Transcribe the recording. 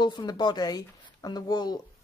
Wool from the body and the wool